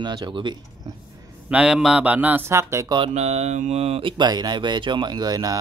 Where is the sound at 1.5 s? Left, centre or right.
Centre.